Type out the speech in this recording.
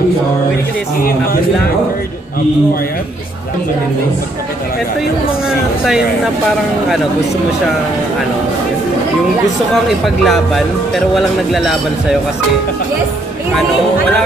Which is a black variant. Ito yung mga time na parang ano, gusto mo siyang ano, yung gusto kang ipaglaban pero walang naglalaban sa'yo kasi Yes, ano, wala.